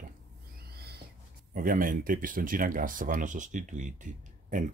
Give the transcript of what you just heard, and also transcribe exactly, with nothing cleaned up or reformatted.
Ovviamente i pistoncini a gas vanno sostituiti.